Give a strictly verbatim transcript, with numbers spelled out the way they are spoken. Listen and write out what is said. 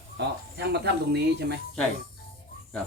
อ๋อช่างมาทำตรงนี้ใช่ไหม ใช่